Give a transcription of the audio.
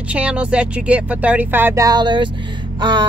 Channels that you get for $35.